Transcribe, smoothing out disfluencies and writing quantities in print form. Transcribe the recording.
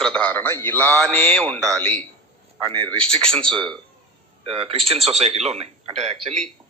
వస్త్రధారణ ఇలానే ఉండాలి అనే రిస్ట్రిక్షన్స్ క్రిస్టియన్ సొసైటీలో ఉన్నాయి. అంటే యాక్చువల్లీ.